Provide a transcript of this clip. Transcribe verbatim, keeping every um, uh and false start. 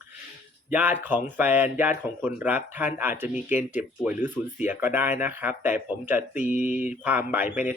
ญาติของแฟนญาติของคนรักท่านอาจจะมีเกณฑ์เจ็บป่วยหรือสูญเสียก็ได้นะครับ แต่ผมจะตีความหมายไปใน